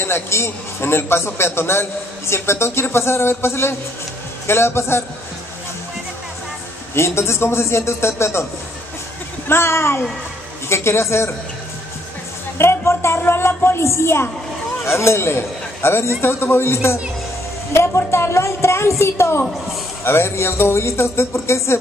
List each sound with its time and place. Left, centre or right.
0.0 s a man's voice: left
7.0 s a man's voice: left
9.5 s a man's voice: left
12.5 s a man's voice: left
14.8 s a man's voice: left